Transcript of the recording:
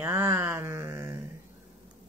Yum.